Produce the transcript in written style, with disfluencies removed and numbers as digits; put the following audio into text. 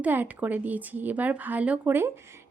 Add করে দিয়েছি। এবার ভালো করে